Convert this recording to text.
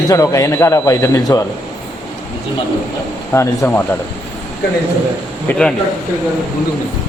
నిల్చోండి, ఒక వెనకాల ఒక ఇద్దరు నిల్చోవాలి. నిల్చొని మాట్లాడు. ఇటు రండి. ముందుకు.